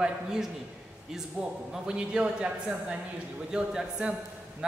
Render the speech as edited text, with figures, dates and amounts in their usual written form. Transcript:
Нижний и сбоку. Но вы не делаете акцент на нижний, вы делаете акцент на